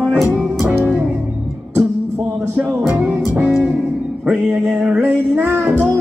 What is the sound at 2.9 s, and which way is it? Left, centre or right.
Music, right.